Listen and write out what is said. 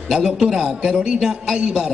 La doctora Carolina Aybar.